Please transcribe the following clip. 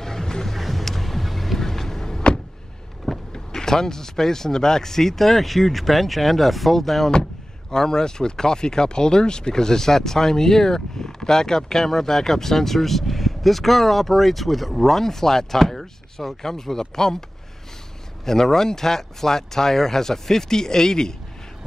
Tons of space in the back seat there, huge bench and a fold down armrest with coffee cup holders because it's that time of year. Backup camera, backup sensors. This car operates with run flat tires, so it comes with a pump. And the run flat tire has a 50/80.